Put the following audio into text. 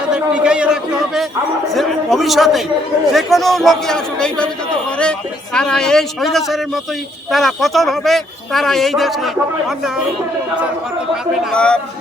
টিকাইয়ে রাখতে হবে যে ভবিষ্যতে যে কোনো লোকই আসুক, এইভাবে যদি করে তারা এই স্বৈরাচারের মতোই তারা পতন হবে, তারা এই দেশে অন্যায় বিচার করতে পারবে না।